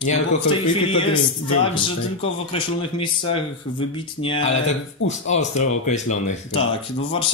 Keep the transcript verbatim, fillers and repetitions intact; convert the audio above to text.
Nie no, w tej chwili jest tak, że tak? Tylko w określonych miejscach wybitnie. Ale tak ostro określonych. Tak, no w Warszawie.